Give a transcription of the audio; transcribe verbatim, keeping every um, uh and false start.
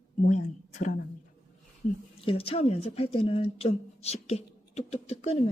모양이 드러납니다. 음, 그래서 처음 연습할 때는 좀 쉽게 뚝뚝뚝 끊으면.